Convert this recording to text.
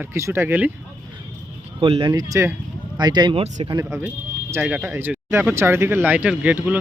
আর কিছুটা গেলেই কল্যাণীর যে আইটিআই মোড়, সেখানে পাবে জায়গাটা। এই যে দেখো চারিদিকে লাইটের গেটগুলো।